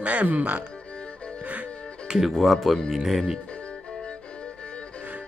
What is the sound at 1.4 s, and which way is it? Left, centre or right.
Music, right.